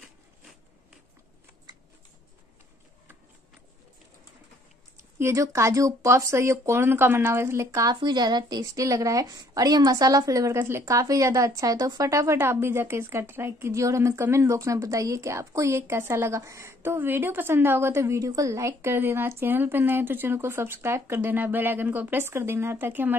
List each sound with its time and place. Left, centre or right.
5.2 s speech: right